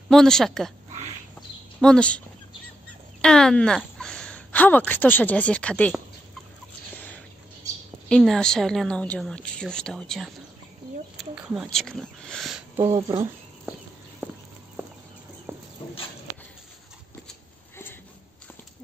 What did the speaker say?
Монушака. Монуш. Анна. Ҳама киртоша ҷазир каде. Ина шайлена уҷоно чуҷошта уҷан. Кумачкна. Боло бро.